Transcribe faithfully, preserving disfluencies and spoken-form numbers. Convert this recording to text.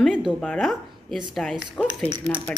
हमें दोबारा इस डाइस को फेंकना पड़ेगा।